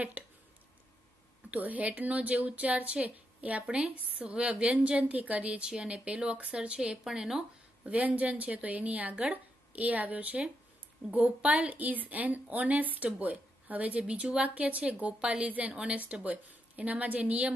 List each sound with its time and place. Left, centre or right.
0.2 s a sound: right
1.5 s a woman's voice: right
5.7 s speech: centre
7.1 s speech: centre
7.8 s a woman's voice: right